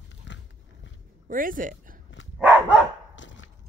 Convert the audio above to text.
Where is it?